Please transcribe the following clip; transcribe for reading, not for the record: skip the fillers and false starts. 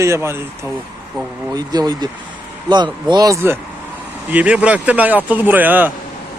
Yabani tavuk. Baba gidiyor gidiyor. Lan boğazlı. Yemeği bıraktım ben atladı buraya ha.